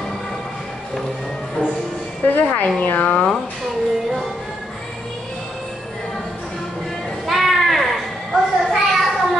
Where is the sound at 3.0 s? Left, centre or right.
Centre.